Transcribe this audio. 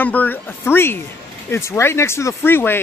Number 3, it's right next to the freeway.